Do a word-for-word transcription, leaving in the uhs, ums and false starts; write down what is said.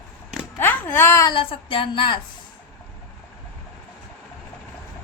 हा, झाला सत्यानाश.